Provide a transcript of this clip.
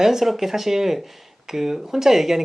자연스럽게 사실 그 혼자 얘기하는.